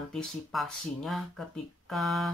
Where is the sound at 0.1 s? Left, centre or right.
Centre.